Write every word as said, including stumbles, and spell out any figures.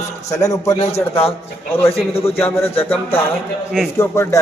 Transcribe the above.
Sullen ऊपर नहीं चढ़ता और वैसे में देखो, जहाँ मेरा जख्म था उसके ऊपर।